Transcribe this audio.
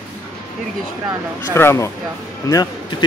Irgi iš krano. Iš krano. Jo. Ne? Tik tai.